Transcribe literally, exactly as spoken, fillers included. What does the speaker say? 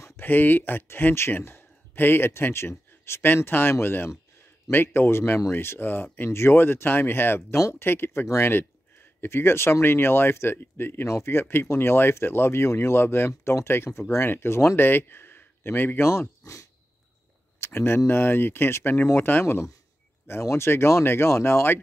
Pay attention. Pay attention. Spend time with them. Make those memories. Uh, enjoy the time you have. Don't take it for granted. If you got somebody in your life that, that, you know, if you got people in your life that love you and you love them, don't take them for granted, 'cause one day they may be gone. And then, uh, you can't spend any more time with them. Uh, once they're gone, they're gone. Now, I